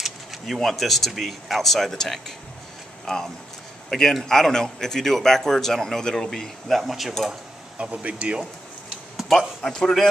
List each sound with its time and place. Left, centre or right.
0.0 s speech: centre
7.7 s speech: right
9.6 s speech: centre